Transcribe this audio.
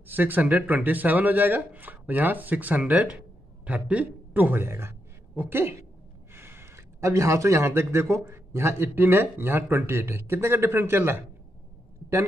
627 हो जाएगा और यहाँ 632 हो जाएगा। ओके, अब यहाँ से यहाँ तक देखो, यहाँ 18 है, यहाँ 28 है, कितने का डिफरेंस चल रहा है? 10।